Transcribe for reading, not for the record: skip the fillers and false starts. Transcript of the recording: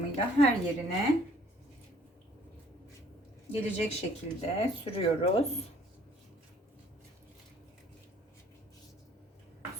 Her yerine gelecek şekilde sürüyoruz.